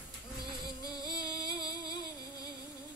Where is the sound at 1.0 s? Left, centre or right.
Centre.